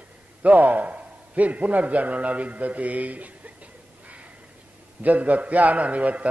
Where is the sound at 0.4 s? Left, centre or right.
Right.